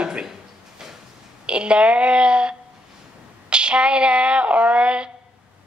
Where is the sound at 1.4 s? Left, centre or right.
Right.